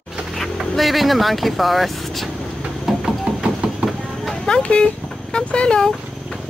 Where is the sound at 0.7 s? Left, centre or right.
Centre.